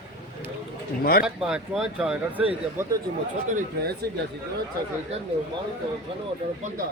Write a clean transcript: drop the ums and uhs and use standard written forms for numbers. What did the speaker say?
મારા 5 5 6 68 70 72 76 80 82 84 86 90 92 94 98 15.